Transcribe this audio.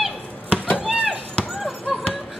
Come here.